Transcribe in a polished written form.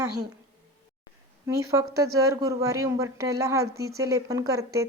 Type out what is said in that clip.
नाही. मी फक्त जर गुरुवारी उंबरठ्याला हळदीचे लेपन करते.